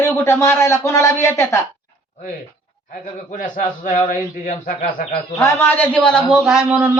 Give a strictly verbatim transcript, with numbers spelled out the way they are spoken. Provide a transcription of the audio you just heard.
गुट्या मारायला कोणाला बी येते आता. होय, हाय का गं कोण्या सासूचा एवढा इंतजाम सकाळ सकाळ तुला? हाय, माझ्या जीवाला भोग आहे म्हणून.